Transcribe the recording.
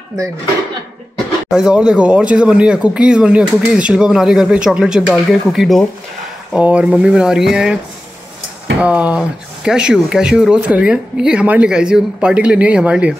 नहीं नहीं। गाइस और देखो और चीज़ें बन रही है, कुकीज़ बन रही है, कुकीज़ शिल्पा बना रही है घर पे चॉकलेट चिप डाल के कुकी डो, और मम्मी बना रही है कैश्यू रोस्ट कर रही है। ये हमारे लिए गाइस, ये पार्टी के लिए नहीं है, ये हमारे लिए।